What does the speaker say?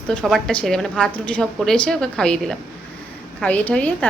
সবারটা সেরে মানে ভাত রুটি সব করে এসে ওকে খাইয়ে দিলাম, খাইয়ে ঠাইয়ে।